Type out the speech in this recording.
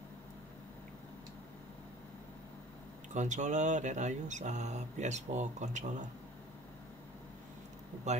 Controller that I use are PS4 controller. By